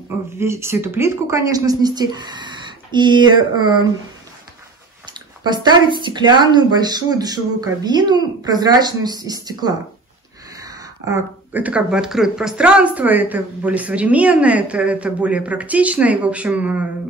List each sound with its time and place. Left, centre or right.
0.4 s speech: centre
5.0 s speech: centre